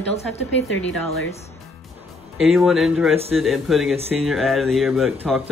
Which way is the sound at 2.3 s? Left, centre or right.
Centre.